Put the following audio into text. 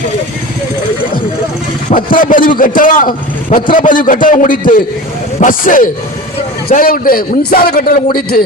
பத்திரப்பதிவு கட்டணம் கூடிட்டு, பஸ்ஸு விட்டு மின்சார கட்டணம் கூடிட்டு.